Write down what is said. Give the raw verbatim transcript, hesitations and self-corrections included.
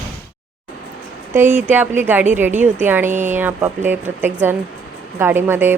ते इथे आपली गाडी रेडी होती आणि आपापले प्रत्येकजण गाडीमध्ये.